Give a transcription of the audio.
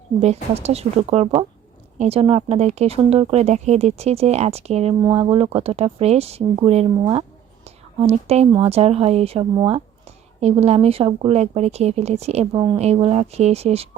ব্রেকফাস্টটা শুরু করব। এই জন্য আপনাদেরকে সুন্দর করে দেখিয়ে দিচ্ছি যে আজকের মোয়াগুলো কতটা ফ্রেশ, গুড়ের মোয়া অনেকটাই মজার হয় এইসব মোয়া। এগুলো আমি সবগুলো একবারে খেয়ে ফেলেছি এবং এগুলা খেয়ে শেষ।